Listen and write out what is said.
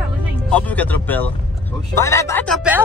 Gente. Óbvio que atropela. Oxi. Vai, vai, vai, atropela!